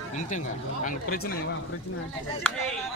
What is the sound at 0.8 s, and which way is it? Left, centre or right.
Speech, left.